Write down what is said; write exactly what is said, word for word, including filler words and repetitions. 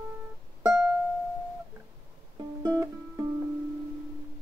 (no speech)